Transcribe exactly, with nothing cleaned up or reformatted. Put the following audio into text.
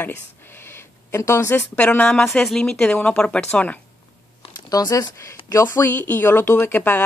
Entonces, pero nada más es límite de uno por persona. Entonces, yo fui y yo lo tuve que pagar.